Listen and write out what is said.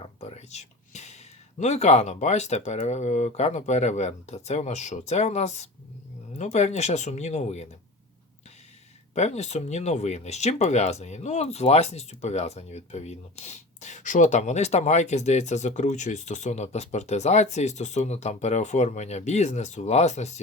До речі. Ну і Кано, бачите, Кано перевернуте. Це у нас що? Це у нас, ну, певніше, сумні новини. Певні сумні новини. З чим пов'язані? Ну, от з власністю пов'язані, відповідно. Що там? Вони ж там гайки, здається, закручують стосовно паспортизації, стосовно там переоформлення бізнесу, власності.